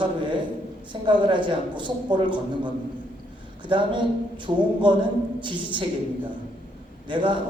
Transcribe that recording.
하루에 생각을 하지 않고 속보를 걷는 겁니다. 그 다음에 좋은 거는 지지체계입니다. 내가